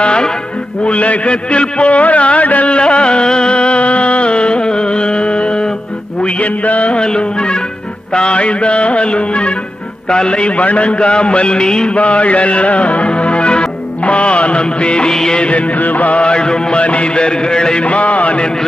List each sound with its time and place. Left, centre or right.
0.0 s music: left
0.9 s a sound: left
6.2 s music: left
7.0 s music: left
11.9 s music: left
15.1 s music of bollywood: centre
15.4 s music: left
16.2 s music: left
17.8 s music: left